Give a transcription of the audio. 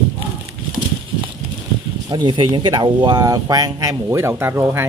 Có nhiều thì những cái đầu khoan hai mũi, đầu taro hai.